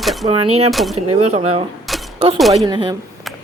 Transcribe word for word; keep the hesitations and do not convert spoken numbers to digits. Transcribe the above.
จะประมาณนี้นะผมถึงเลเวลสองแล้ว ก็สวยอยู่นะครับ